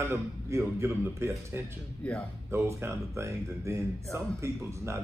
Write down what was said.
To get them to pay attention. Yeah. Those kind of things. And then some people's not.